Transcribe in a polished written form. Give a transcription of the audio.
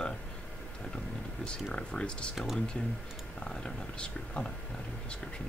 Tagged on the end of this here, I've raised a Skeleton King. I don't have a description. Oh no, I do have a description.